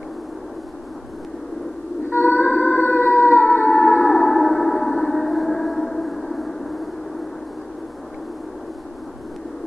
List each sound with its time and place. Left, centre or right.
2.0 s music: left
4.3 s gong: centre